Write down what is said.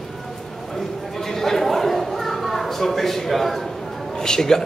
Esse é o peixe gato. Peixe gato.